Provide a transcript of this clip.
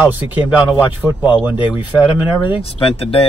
House. He came down to watch football one day. We fed him and everything. Spent the day